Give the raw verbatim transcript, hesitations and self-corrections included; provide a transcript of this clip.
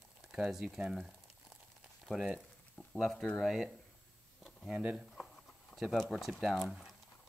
because you can put it left or right handed, tip up or tip down.